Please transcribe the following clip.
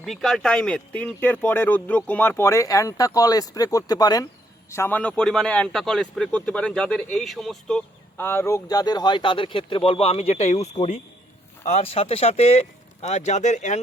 বিকাল টাইমে 3টের পরে রৌদ্র কমার পরে অ্যান্টাকল স্প্রে করতে পারেন, সামান্য পরিমাণে অ্যান্টাকল স্প্রে করতে পারেন। যাদের এই সমস্ত রোগ যাদের হয় তাদের ক্ষেত্রে বলবো আমি যেটা ইউজ করি। আর সাথে সাথে যাদের